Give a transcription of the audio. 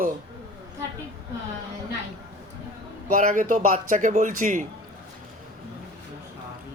39। সবার আগে তো বাচ্চাকে বলছি।